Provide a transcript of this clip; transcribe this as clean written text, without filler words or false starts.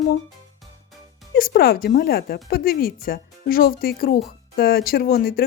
І справді, малята, подивіться, жовтий круг та червоний трикутник.